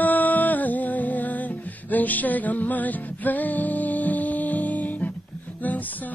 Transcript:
Ai, ai, ai, vem, chega mais, vem dançar.